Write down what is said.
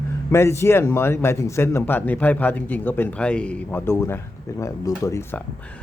Magician หมายถึง sense สัมผัสในไพ่พระจริง ๆ ก็เป็นไพ่หมอดูนะ เป็นไพ่ดูตัวที่สาม